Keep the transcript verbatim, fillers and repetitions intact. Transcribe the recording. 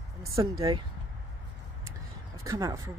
On a Sunday, I've come out for a